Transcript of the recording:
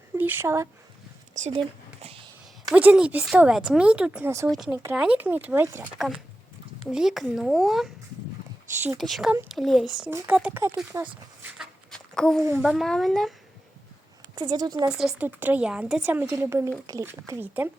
Вішала сюди. Водяний пістолет. Мій тут у нас уличний краник, мітло і тряпка. Вікно, щіточка, лесенка така тут у нас. Клумба мамина. Кстати, тут у нас ростуть троянди, це мої любимі квіти.